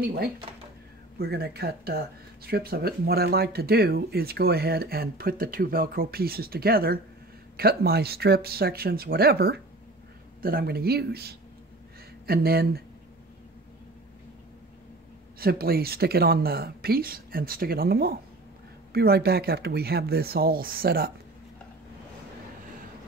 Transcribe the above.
Anyway, we're going to cut strips of it, and what I like to do is go ahead and put the two Velcro pieces together, cut my strips, sections, whatever that I'm going to use, and then simply stick it on the piece and stick it on the wall. Be right back after we have this all set up.